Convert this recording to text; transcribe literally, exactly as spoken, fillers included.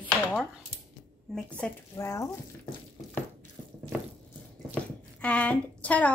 Four. Mix it well. And ta-da!